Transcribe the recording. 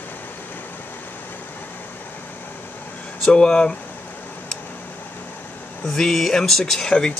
So the M6 Heavy.